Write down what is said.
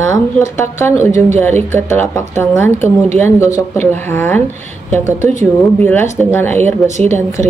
Letakkan ujung jari ke telapak tangan, kemudian gosok perlahan. Yang ketujuh, bilas dengan air bersih dan kering.